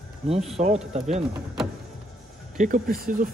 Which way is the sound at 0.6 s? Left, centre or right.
Centre.